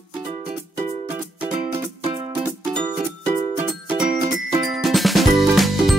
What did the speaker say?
(no speech)